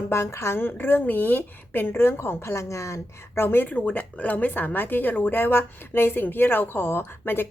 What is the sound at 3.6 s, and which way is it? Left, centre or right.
A woman's voice, left.